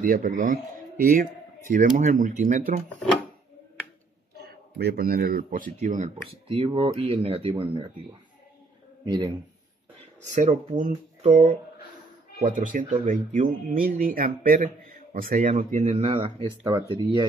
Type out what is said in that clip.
Perdón. Y si vemos el multímetro, voy a poner el positivo en el positivo y el negativo en el negativo. Miren, 0.421 miliamperes, o sea, ya no tiene nada esta batería.